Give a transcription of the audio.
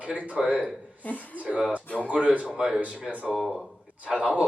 캐릭터에 제가 연구를 정말 열심히 해서 잘 나온 것.